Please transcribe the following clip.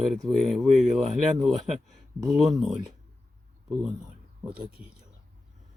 Говорит, вивела, глянула, було ноль. Було ноль. Отакі діла.